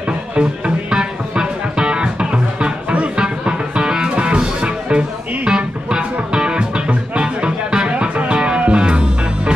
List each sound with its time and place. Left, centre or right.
0.4 s music: right